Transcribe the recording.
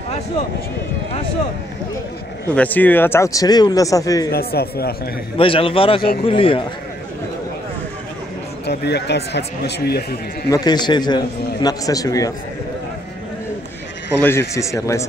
بعتي غتعاود تشري ولا صافي؟ لا صافي أخي، الله يجعل البركة. قول لي. القضية قاصحة تما شوية في البيت، ما كاينش شي ناقصه شوية. والله يجيب تيسير، الله.